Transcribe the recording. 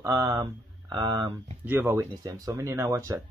Jehovah Witness them. So I need to watch that.